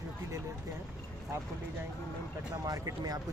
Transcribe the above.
50 ले लेते हैं, आपको ले जाएंगे मेन पटना मार्केट में आपको।